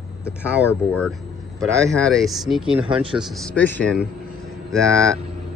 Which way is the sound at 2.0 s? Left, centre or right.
Centre.